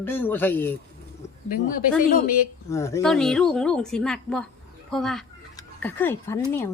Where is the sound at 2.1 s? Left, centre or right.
Left.